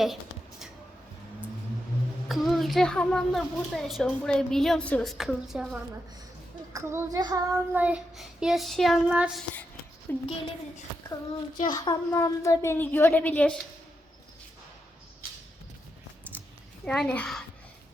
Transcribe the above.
Kızılcahamam'da burada yaşıyorum. Burayı biliyor musunuz Kızılcahamam'ı? Kızılcahamam'da yaşayanlar gelebilir. Kızılcahamam'da beni görebilir. Yani.